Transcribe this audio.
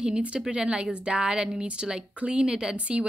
He needs to pretend like his dad and he needs to like clean it and see